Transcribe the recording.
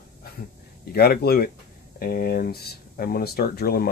You got to glue it, and I'm going to start drilling my